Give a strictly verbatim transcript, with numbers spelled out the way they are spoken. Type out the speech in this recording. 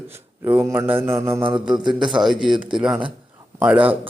രൂപം കൊണ്ട ന്യൂനമർദ്ദത്തിന്റെ സാഹചര്യത്തിലാണ് മഴ.